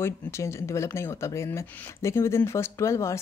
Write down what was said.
कोई change develop नहीं होता ब्रेन में, लेकिन with in first 12 hours.